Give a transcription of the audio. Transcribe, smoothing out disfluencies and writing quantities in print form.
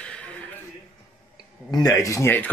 Nee, het is niet. Het